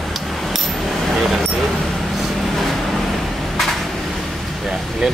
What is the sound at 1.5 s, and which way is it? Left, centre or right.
Vehicle, centre.